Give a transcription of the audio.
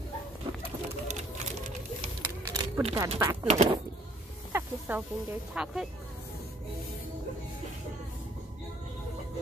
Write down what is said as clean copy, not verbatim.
Put that back nicely. Tuck yourself in there, chocolate.